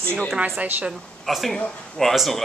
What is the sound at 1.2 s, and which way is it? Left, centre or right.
Speech, centre.